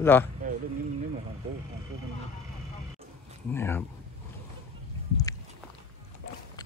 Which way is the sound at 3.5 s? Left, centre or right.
Centre.